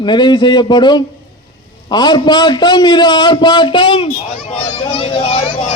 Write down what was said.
நிறைவு செய்யப்படும். ஆர்ப்பாட்டம் இது ஆர்ப்பாட்டம்.